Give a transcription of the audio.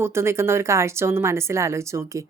പൂത്ത് നിൽക്കുന്ന ഒരു കാഴ്ച ഒന്ന് മനസ്സിലാലോചിച്ച് നോക്കി.